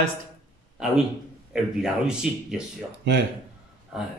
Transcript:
Reste. Ah oui, et puis la réussite, bien sûr. Ouais. Ah,